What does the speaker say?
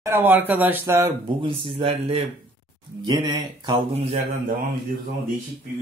Merhaba arkadaşlar. Bugün sizlerle gene kaldığımız yerden devam ediyoruz ama değişik bir